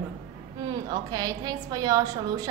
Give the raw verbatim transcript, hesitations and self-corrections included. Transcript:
Mm, okay, thanks for your solution.